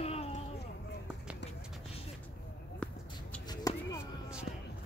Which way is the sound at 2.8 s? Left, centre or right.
Centre.